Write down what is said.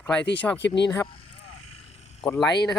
ใครที่ชอบคลิปนี้นะครับ กดไลค์นะครับ